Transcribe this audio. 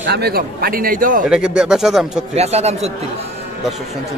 দামে কম, পাটি নাই তো। এটা কি বেচা দাম 36? বেচা দাম 36। দর্শক শুনছেন।